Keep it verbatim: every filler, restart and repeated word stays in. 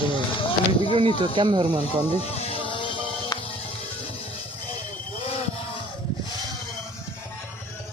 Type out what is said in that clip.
তুমি ভিডিও নিতো কেমন হরমান কন?